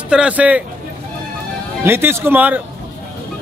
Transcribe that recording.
तरह से नीतीश कुमार।